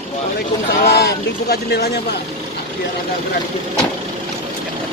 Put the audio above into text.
Waalaikumsalam. Dibuka jendelanya, Pak, biar agak gerak dikit.